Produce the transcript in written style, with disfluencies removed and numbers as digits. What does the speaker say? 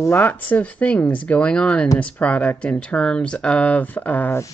Lots of things going on in this product in terms of